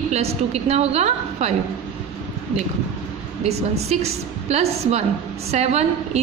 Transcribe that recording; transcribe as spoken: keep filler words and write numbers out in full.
Plus two कितना होगा? Five. देखो, this one six plus one seven.